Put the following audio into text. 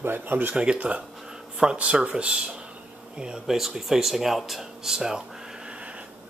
But I'm just going to get the front surface, basically facing out. So.